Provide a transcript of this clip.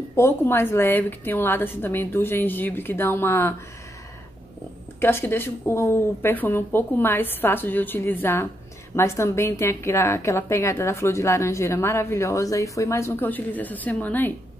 Um pouco mais leve, que tem um lado assim também do gengibre, que dá uma... que eu acho que deixa o perfume um pouco mais fácil de utilizar. Mas também tem aquela pegada da flor de laranjeira maravilhosa. E foi mais um que eu utilizei essa semana aí.